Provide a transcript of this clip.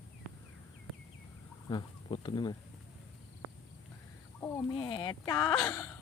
อ่ะกดตัวนี้หน่อย โอ้แม่จ้า